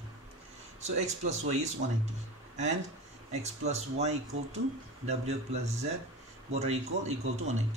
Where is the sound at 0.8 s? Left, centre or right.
Centre.